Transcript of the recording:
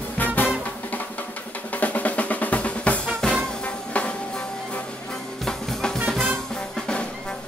(no speech)